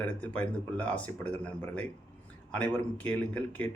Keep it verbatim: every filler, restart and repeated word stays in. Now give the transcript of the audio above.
நேரத்தில் பகிர்ந்து கொள்ள ஆசைப்படுகிற நண்பர்களை அனைவரும் கேளுங்கள், கேட்டு.